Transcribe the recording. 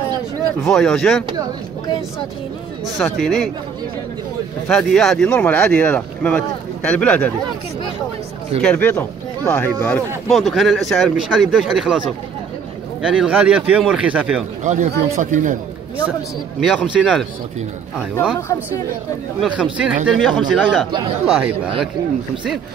ال voyageur. وكاين ال satiné. ال satiné. هذه normal عادي، لا لا حمامات تاع البلاد هذه. كربيطو. كربيطو، الله يبارك. Bon دوك هنا الأسعار شحال يبداو شحال يخلصوا؟ يعني الغالية فيهم والرخيصه فيهم. غالية فيهم satinelle. 150. 150,000. satinelle. ايوا. من 50. من 50 حتى 150 هكذا، الله يبارك، من 50.